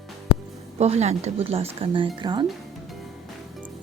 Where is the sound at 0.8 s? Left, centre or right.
Right.